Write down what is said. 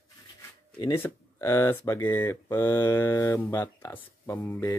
Ini sebagai pembatas, pembeda.